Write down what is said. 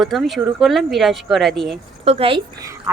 প্রথম শুরু করলাম বিরাজ করা দিয়ে। তো গাইস,